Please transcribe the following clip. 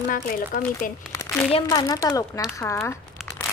มากเลย แล้วก็มีเป็น medium bun หน้าตลกนะคะ